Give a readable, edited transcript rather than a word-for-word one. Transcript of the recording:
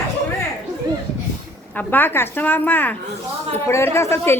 అబ్బా కష్టమా అమ్మా, ఇప్పటివరకు అసలు.